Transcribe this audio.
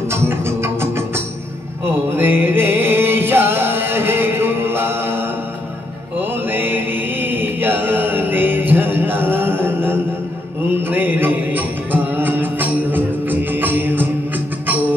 ओ मेरे शाह गुआ, ओ मेरी जाने जनाना, ओ मेरे पास हो।